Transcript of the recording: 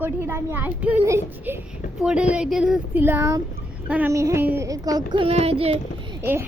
কঠিন। আমি আটকে পড়ে যাইতে ধরছিলাম, কারণ আমি কখনো যে।